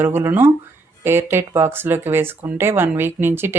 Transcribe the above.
బొరుగులను air tight బాక్స్లోకి వేసుకుంటే 1 వీక్ నుంచి.